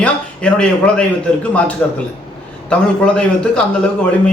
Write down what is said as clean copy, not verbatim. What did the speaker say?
என்னுடைய குலதெய்வத்திற்கு மாற்று கருத்தில். தமிழ் குலதெய்வத்துக்கு அந்த அளவுக்கு வலிமை.